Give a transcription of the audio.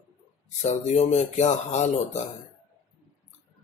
सर्दियों में क्या हाल होता है।